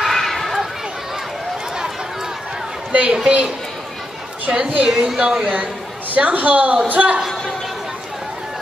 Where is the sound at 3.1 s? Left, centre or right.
Right.